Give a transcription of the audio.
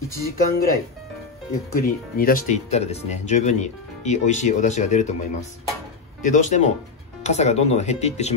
1時間ぐらいゆっくり煮出していったらですね、十分にいい美味しいお出汁が出ると思います。で、どうしても傘がどんどん減っていってしま